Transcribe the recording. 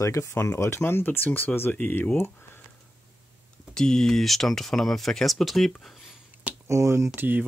Von Oltmann bzw. EEO. Die stammte von einem Verkehrsbetrieb und die